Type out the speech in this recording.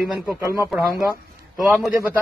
मैं इनको कलमा पढ़ाऊंगा। तो आप मुझे बता।